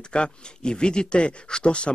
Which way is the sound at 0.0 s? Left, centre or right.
Left.